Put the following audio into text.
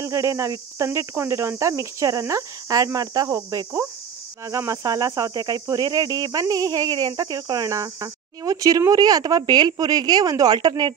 ಮೇಲ್ಗಡೆ ನಾವು ತಂದಿಟ್ಕೊಂಡಿರುವಂಥ ಮಿಕ್ಸ್ಚರನ್ನು ಆ್ಯಡ್ ಮಾಡ್ತಾ ಹೋಗಬೇಕು. ಇವಾಗ ಮಸಾಲ ಸೌತೆಕಾಯಿ ಪುರಿ ರೆಡಿ. ಬನ್ನಿ ಹೇಗಿದೆ ಅಂತ ತಿಳ್ಕೊಳ್ಳೋಣ. ನೀವು ಚಿರ್ಮುರಿ ಅಥವಾ ಬೇಲ್ಪುರಿಗೆ ಒಂದು ಆಲ್ಟರ್ನೇಟ್.